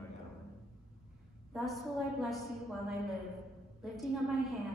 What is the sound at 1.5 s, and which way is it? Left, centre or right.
A woman's voice, centre.